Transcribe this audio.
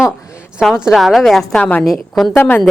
సంవత్సరాలు వేస్తామని, కొంతమంది.